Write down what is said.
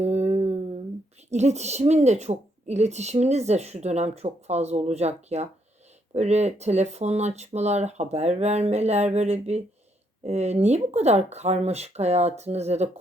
İletişiminiz de şu dönem çok fazla olacak ya. Böyle telefon açmalar, haber vermeler, böyle bir niye bu kadar karmaşık hayatınız ya da